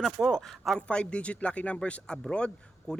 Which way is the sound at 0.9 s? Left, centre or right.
Left.